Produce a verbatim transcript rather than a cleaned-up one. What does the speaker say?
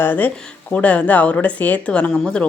கூட வந்து அவரோட சேர்த்து வணங்கும் போது.